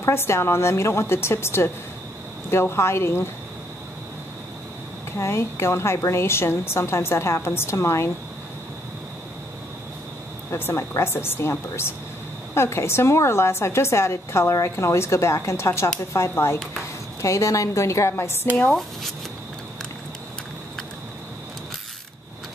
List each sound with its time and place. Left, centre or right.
0.0 s a woman's voice: left
5.1 s a woman's voice: left
10.5 s a woman's voice: left
12.5 s a woman's voice: left